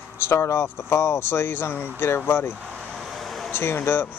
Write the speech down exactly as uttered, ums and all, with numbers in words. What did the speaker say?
Start off the fall season, get everybody tuned up.